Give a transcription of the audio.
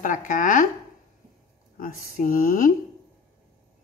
Pra cá, assim.